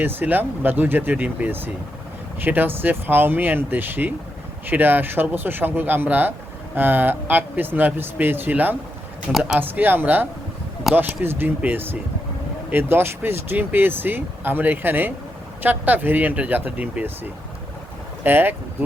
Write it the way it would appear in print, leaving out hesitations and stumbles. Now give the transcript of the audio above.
পেয়েছিলাম বা দুই জাতীয় ডিম পেয়েছি, সেটা হচ্ছে ফাউমি অ্যান্ড দেশি। সেটা সর্বোচ্চ সংখ্যক আমরা 8 পিস 9 পিস পেয়েছিলাম, কিন্তু আজকে আমরা 10 পিস ডিম পেয়েছি। এই 10 পিস ডিম পেয়েছি, আমরা এখানে 4টা ভেরিয়েন্টের জাতের ডিম পেয়েছি। 1, 2।